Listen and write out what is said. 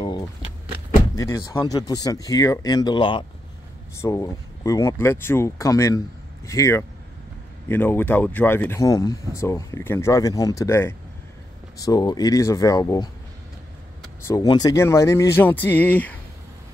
So it is 100% here in the lot. So we won't let you come in here, you know, without driving home. So you can drive it home today. So it is available. So once again, my name is Jeanty.